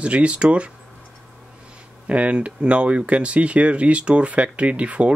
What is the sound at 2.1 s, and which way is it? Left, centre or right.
Speech, right.